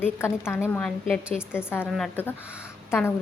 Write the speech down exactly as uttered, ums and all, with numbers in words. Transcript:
కానీ తనే మానిపులేట్ చేస్తే సార్ అన్నట్టుగా తన.